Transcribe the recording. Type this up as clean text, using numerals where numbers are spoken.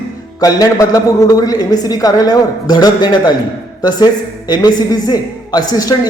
कल्याण बदलापूर रोडवरील MSEB कार्यालयावर धडक देण्यात आली. तसेच MSEBचे असिस्टंट.